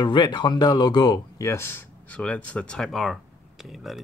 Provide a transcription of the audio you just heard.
The red Honda logo, yes. So that's the Type R. Okay, let it.